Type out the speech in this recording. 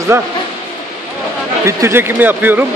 Da video çekimi yapıyorum.